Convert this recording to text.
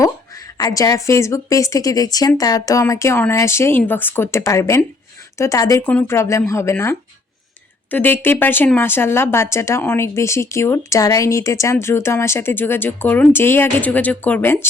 আর যারা Facebook page থেকে দেখছেন তারা তো আমাকে অনায়াসে ইনবক্স করতে পারবেন, তো তাদের কোনো প্রবলেম হবে না। তো দেখতেই পারছেন মাশাআল্লাহ বাচ্চাটা অনেক বেশি কিউট। যারাই নিতে চান দ্রুত আমার সাথে যোগাযোগ করুন, যেই আগে যোগাযোগ করবেন।